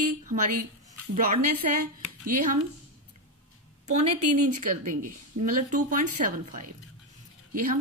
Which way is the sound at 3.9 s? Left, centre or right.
Centre.